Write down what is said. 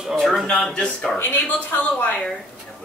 Turn on discard. Enable telewire.